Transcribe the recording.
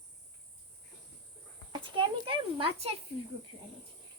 আজকে আমি তার মাছের ফুলকপি বানিয়েছি।